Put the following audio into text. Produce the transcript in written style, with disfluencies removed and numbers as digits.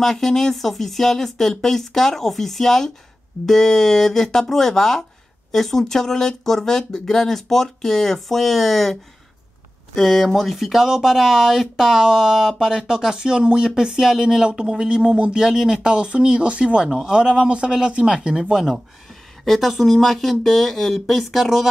Imágenes oficiales del Pace Car oficial de esta prueba. Es un Chevrolet Corvette Grand Sport que fue modificado para esta ocasión muy especial en el automovilismo mundial y en Estados Unidos. Y bueno, ahora vamos a ver las imágenes. Bueno, esta es una imagen del Pace Car.